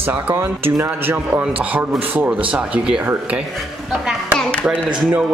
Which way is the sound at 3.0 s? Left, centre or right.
Right.